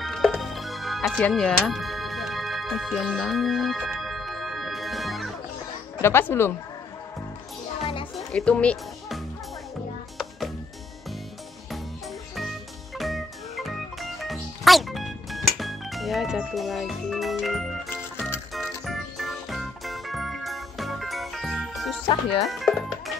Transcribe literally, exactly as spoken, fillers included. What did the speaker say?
Kasian ya. Kasian banget. Udah pas belum? Mana sih? Itu mie. Ya, jatuh lagi. Susah ya.